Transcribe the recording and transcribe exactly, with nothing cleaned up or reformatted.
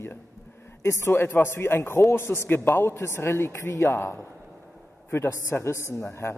Ist so etwas wie ein großes gebautes Reliquiar für das zerrissene Herz.